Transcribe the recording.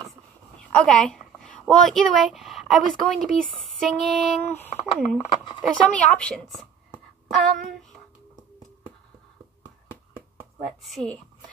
Okay. Well, either way, I was going to be singing, there's so many options. Let's see.